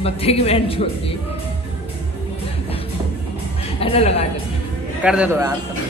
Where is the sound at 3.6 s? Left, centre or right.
Left.